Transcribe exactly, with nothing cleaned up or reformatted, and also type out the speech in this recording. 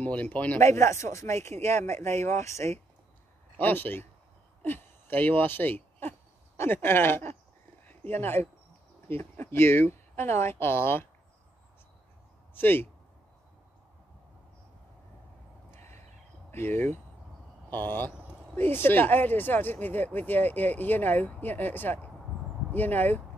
All in pineapple. Maybe that's what's making, yeah, there you are, see. R C. There you are, C. You know. U. And I. R. C. U. R. Well, you said that earlier as well, didn't we? With your, your, you know, you know, it's like, you know.